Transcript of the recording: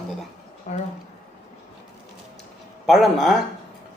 அதுதான். பழம். பழம்னா.